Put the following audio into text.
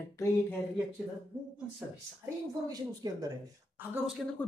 Trait है, reaction है, वो उन सभी सारी इंफॉर्मेशन उसके अंदर है। अगर उसके अंदर कोई